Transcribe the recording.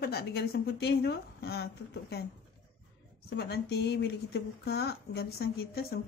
Tak ada garisan putih tu? Ha, tutupkan. Sebab nanti bila kita buka, garisan kita sempurna.